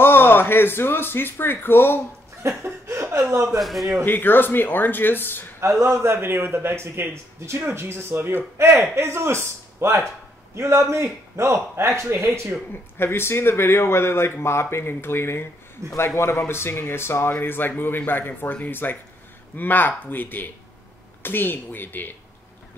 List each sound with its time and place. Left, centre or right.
0.0 s speech: left
2.4 s a man's voice: right
3.5 s a man's voice: centre
4.0 s speech: left
5.6 s a man's voice: right
12.9 s speech: left
15.8 s a man's voice: right
16.2 s speech: left